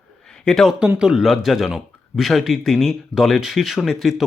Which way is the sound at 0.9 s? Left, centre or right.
Centre.